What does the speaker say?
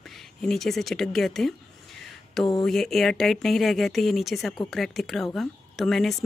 ये नीचे से चिटक गए थे, तो ये एयर टाइट नहीं रह गए थे, ये नीचे से आपको क्रैक दिख रहा होगा। तो मैंने इसमें